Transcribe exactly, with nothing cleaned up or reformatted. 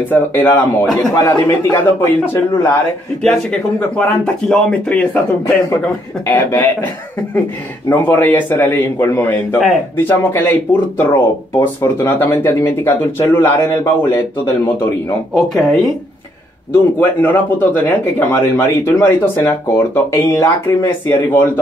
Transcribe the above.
Era la moglie, qua l'ha dimenticato poi il cellulare. Mi piace che comunque quaranta chilometri è stato un tempo. Come... Eh beh, non vorrei essere lei in quel momento. Eh. Diciamo che lei purtroppo, sfortunatamente, ha dimenticato il cellulare nel bauletto del motorino. Ok. Dunque non ha potuto neanche chiamare il marito. Il marito se n'è accorto e in lacrime si è rivolto